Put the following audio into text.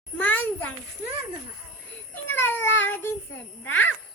മാഞ്ചാങ്സിൽ വന്നു. നിങ്ങളെല്ലാവരുടെയും ശ്രദ്ധ.